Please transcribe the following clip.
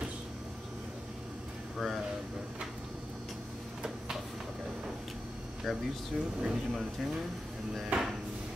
Grab. Okay. Grab these two, Green Digimon and Tamer, and then.